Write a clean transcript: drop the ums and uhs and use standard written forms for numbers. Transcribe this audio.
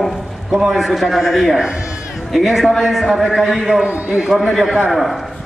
Como en su chacarería. En esta vez ha recaído en Cornelio Carva.